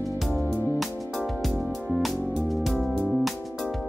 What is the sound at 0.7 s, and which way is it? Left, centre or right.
Music, centre.